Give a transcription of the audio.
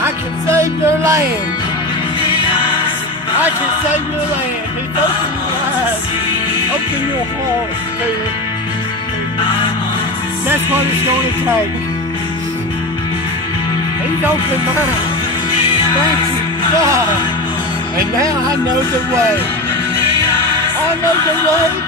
I can save your land. I can save your land. He's opened your eyes. Open your heart to him. That's what it's going to take. He's opened mine. Thank you, God. And now I know the way. I know the way.